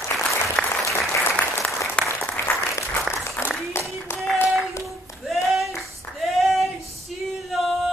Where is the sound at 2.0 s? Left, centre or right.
Centre.